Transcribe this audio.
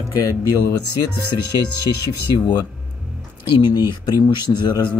Ярко-белого цвета встречается чаще всего. Именно их преимущественно.